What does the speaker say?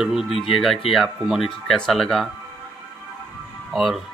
ज़रूर दीजिएगा कि आपको मॉनिटर कैसा लगा। और।